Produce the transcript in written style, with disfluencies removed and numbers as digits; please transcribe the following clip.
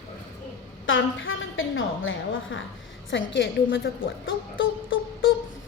ตอนถ้ามันเป็นหนองแล้วอะค่ะ สังเกตดูมันจะปวดตุ๊บตุ๊บตุ๊บตุ๊บ